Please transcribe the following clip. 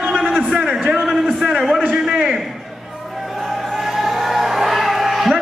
Gentleman in the center, gentleman in the center, what is your name?